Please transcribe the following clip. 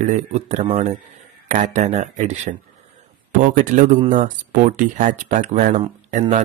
ഉത്തരമാണ് കാറ്റാന edition. പോക്കറ്റിലൊതുങ്ങുന്ന sporty hatch back വേണം.